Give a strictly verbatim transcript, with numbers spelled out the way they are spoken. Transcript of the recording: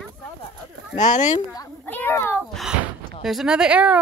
Madden? Arrow. There's another arrow.